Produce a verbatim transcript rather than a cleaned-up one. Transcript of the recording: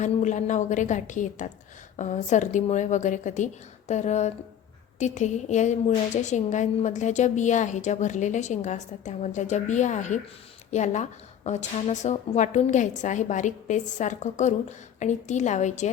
लहान मुलांना वगैरे गाठी येतात सर्दीमुळे वगैरे कधी, तर तिथे या मुळ्याच्या शेंगांमधल्या ज्या बिया आहे, ज्या भरलेल्या शेंगा असतात त्यामधल्या ज्या बिया आहे याला छान असं वाटून घ्यायचं आहे बारीक पेस्टसारखं करून आणि ती लावायची आहे.